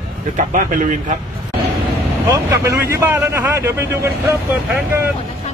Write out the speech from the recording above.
เดี๋ยวกลับบ้านไปลุยครับ พร้อมกลับไปลุยที่บ้านแล้วนะฮะ เดี๋ยวไปดูกันครับเปิดแผงกัน